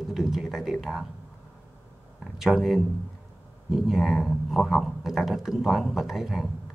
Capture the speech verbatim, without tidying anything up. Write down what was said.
Cái đường dây tải điện đó. Cho nên những nhà khoa học người ta đã tính toán và thấy rằng.